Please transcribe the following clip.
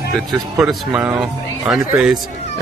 That just put a smile on your face.